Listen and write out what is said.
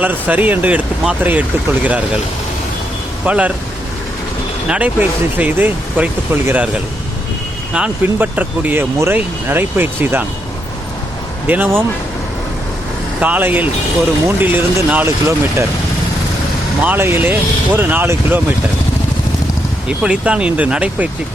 பலர் சரி என்று எடுத்து மாத்திரை எடுத்துக்கொள்கிறார்கள். பலர் நடைப்பயிற்சி செய்து குறைத்துக் கொள்கிறார்கள். நான் பின்பற்றக்கூடிய முறை நடைப்பயிற்சி தான். தினமும் காலையில் ஒரு 3லிருந்து 4 கிலோமீட்டர், மாலையிலே ஒரு 4 கிலோமீட்டர். இப்படித்தான் இன்று நடைப்பயிற்சிக்கு.